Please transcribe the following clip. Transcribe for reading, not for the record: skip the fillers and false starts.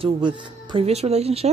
Do with previous relationships.